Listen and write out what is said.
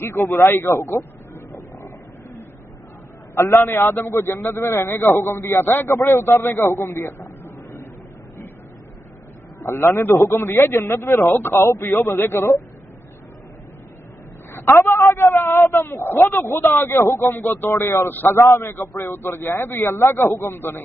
को बुराई का हुक्म। अल्लाह ने आदम को जन्नत में रहने का हुक्म दिया था या कपड़े उतारने का हुक्म दिया था? अल्लाह ने तो हुक्म दिया जन्नत में रहो, खाओ पियो, मजे करो। अब अगर आदम खुद खुदा के हुक्म को तोड़े और सजा में कपड़े उतर जाएं तो ये अल्लाह का हुक्म तो नहीं।